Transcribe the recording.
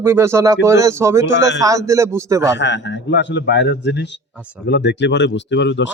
বিবেচনা করে ছবি তুলে সার্চ দিলে বুঝতে পারবে। হ্যাঁ হ্যাঁ, এগুলো আসলে বাইরের জিনিস, এগুলো দেখলে পরে বুঝতে পারবে।